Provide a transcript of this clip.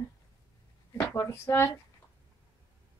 Esforzar.